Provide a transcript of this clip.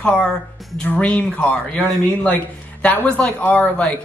Car, dream car, you know what I mean? Like, that was like our